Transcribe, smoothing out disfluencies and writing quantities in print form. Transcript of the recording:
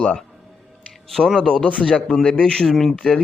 Sonra da oda sıcaklığında 500 mililitrelik.